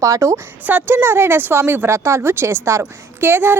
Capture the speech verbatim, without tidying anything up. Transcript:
పాటు సత్యనారాయణ స్వామి వ్రతాలు చేస్తారు. కేదార.